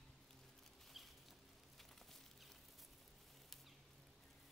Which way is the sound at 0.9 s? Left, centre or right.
Centre.